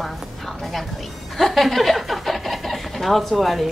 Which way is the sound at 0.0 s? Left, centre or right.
Centre.